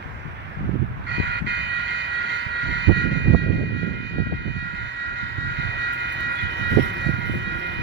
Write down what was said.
(no speech)